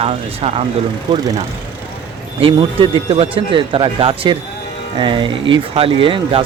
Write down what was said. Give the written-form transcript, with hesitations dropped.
আন্দোলন করবে না। এই মুহূর্তে দেখতে পাচ্ছেন যে তারা গাছের ফালিয়ে গাছ।